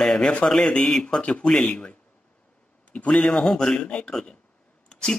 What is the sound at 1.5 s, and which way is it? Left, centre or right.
Speech, centre.